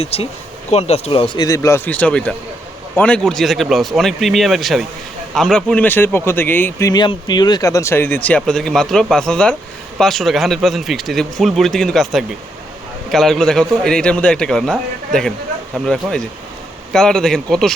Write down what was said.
দিচ্ছি contrast blouse. এই যে ব্লাউজ পিসটা হবে এটা অনেক গর্জিয়াস একটা ব্লাউজ, অনেক প্রিমিয়াম একটা শাড়ি। আমরা পূর্ণিমা শাড়ির পক্ষ থেকে এই প্রিমিয়াম পিওরের কাতান শাড়ি দিচ্ছি আপনাদেরকে মাত্র 5500 টাকা, 100% ফিক্সড। এই যে ফুল বডিতে কিন্তু কাজ থাকবে। কালারগুলো দেখাও তো, এটার মধ্যে একটা কালার না, দেখেন সামনে রাখো, এই যে কালারটা দেখেন কত।